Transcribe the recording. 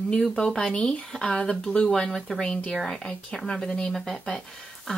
New BoBunny, the blue one with the reindeer. I can't remember the name of it, but